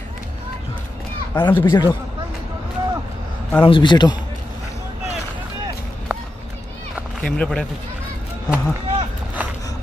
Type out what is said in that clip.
आराम से पीछे हटो, आराम से पीछे हटो। कैमरे पड़े पीछे। हाँ हाँ।